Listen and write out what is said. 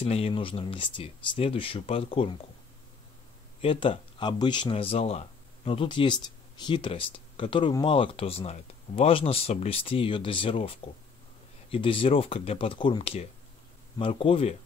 Ей нужно внести следующую подкормку. Это обычная зола. Но тут есть хитрость, которую мало кто знает. Важно соблюсти ее дозировку. И дозировка для подкормки моркови.